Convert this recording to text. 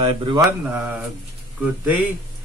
Everyone, good day.